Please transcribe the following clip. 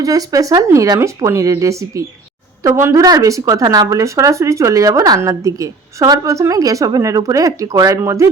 পুজো special নিরামিষ পনিরের recipe. তো বন্ধুরা, আর বেশি কথা না বলে সরাসরি চলে যাব রান্নার দিকে। সবার প্রথমে গ্যাস ওভেনের উপরে একটি কড়াইয়ের মধ্যে